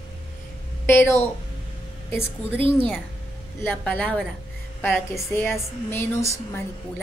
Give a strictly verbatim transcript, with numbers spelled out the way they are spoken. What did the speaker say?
Pero escudriña la palabra para que seas menos manipulado.